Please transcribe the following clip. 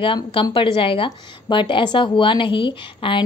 कम पड़ जाएगा, बट ऐसा हुआ नहीं। एंड।